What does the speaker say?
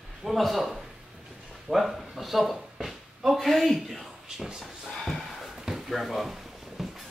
Where's my supper? What? My supper. Okay. Oh, Jesus. Grandpa.